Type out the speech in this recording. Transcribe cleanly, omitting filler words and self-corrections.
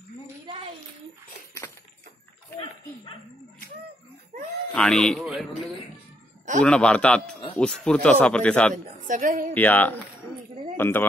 आणि पूर्ण भारतात उत्स्फूर्त असा प्रतिसाद या पंतप्रधान.